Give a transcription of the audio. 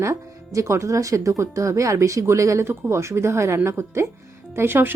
না যে কতটা সেদ্ধ করতে হবে, আর বেশি গলে গেলে তো খুব অসুবিধা হয় রান্না করতে। তাই সব।